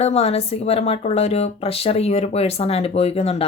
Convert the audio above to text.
മാനസികപരമായിട്ടുള്ള ഒരു പ്രഷർ ഈ ഒരു പേഴ്സൺ അനുഭവിക്കുന്നുണ്ട്.